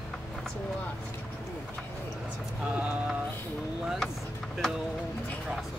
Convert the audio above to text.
That's a lot. Okay. Let's build crossover.